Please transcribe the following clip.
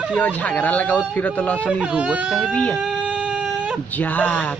झगड़ा लगावत फिरत लहसनी रोवत काहे बिया जा।